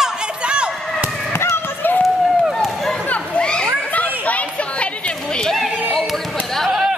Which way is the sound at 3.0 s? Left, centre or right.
Left.